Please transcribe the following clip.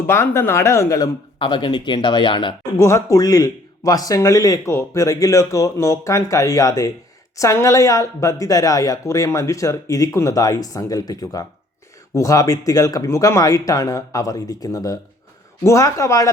ഉപാന്ത നാടകങ്ങളും അവഗണിക്കേണ്ടവയാണ്. ഗുഹക്കുള്ളിൽ വശങ്ങളിലേക്കോ പിറകിലേക്കോ നോക്കാൻ കഴിയാതെ ചങ്ങലയാൽ ബദ്ധിതരായ കുറെ മനുഷ്യർ ഇരിക്കുന്നതായി സങ്കല്പിക്കുക. ഗുഹാഭിത്തികൾക്ക് അഭിമുഖമായിട്ടാണ് അവർ ഇരിക്കുന്നത്. ഗുഹാ കവാട.